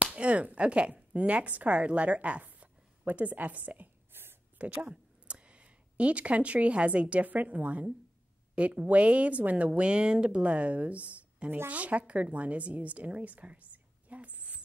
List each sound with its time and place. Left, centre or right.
0.0 s speech: right
4.1 s a sound: right
4.6 s a woman's voice: right